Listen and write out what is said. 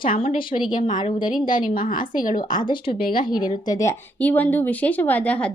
ಚಾಮುಂಡೇಶ್ವರಿಗೆ ಮಾಡುವುದರಿಂದ ನಿಮ್ಮ ಆಸೆಗಳು ಆದಷ್ಟು ಬೇಗ ಈಡೇರುತ್ತದೆ. ಈ ಒಂದು ವಿಶೇಷವಾದ.